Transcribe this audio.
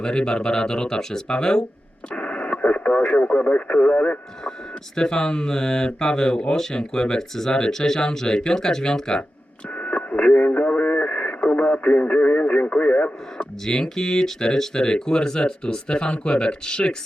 Barbara Dorota przez Paweł. SP8 Quebec Cezary. Stefan Paweł 8, Quebec Cezary. Cześć Andrzej, piątka dziewiątka. Dzień dobry, Kuba 59, dziękuję. Dzięki, 4-4 QRZ, tu Stefan Quebec 3.